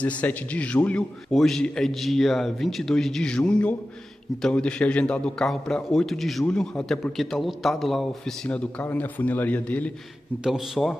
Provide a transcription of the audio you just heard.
17 de julho, hoje é dia 22 de junho, então eu deixei agendado o carro para 8 de julho, até porque tá lotado lá a oficina do cara, né, a funilaria dele, então só